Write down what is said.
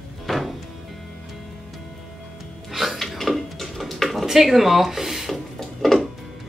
No. I'll take them off.